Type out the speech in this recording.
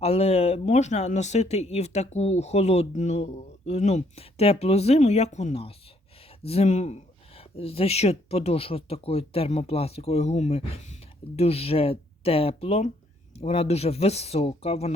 Але можна носити і в таку холодну, ну, теплу зиму, як у нас. За счет подошви такої термопластикової гуми дуже тепло, вона дуже висока, вона.